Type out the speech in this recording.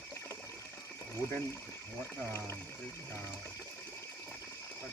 Wooden, what,